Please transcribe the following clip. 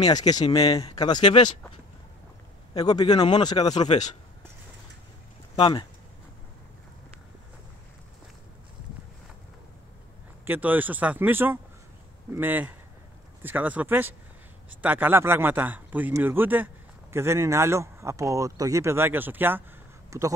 Καμία σχέση με κατασκευές. Εγώ πηγαίνω μόνο σε καταστροφές. Πάμε. Και το ισοσταθμίζω με τις καταστροφές στα καλά πράγματα που δημιουργούνται και δεν είναι άλλο από το γήπεδο Άγια Σοφιά που το έχω.